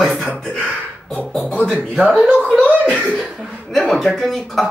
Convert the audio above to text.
いさってここで見られなくない？でも逆に、あ。